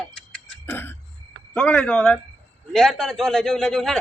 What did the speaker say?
ચોકણ લઈ જાઓ સાહેબ? લેર તને જો લઈ જવું લઈ જવું છે ને.